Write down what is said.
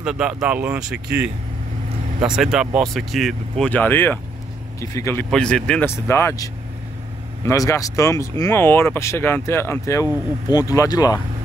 Da lancha aqui, da saída da balsa aqui do Porto de Areia, que fica ali, pode dizer, dentro da cidade, nós gastamos uma hora para chegar até o ponto lá de lá.